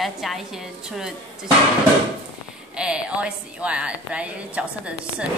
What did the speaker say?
要加一些除了这些OS 以外啊，本来角色的设定。